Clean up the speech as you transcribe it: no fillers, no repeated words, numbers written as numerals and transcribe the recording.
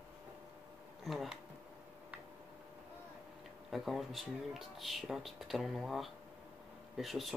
Voilà. Là, comment je me suis mis un petit t-shirt, petit pantalon noir, les chaussures.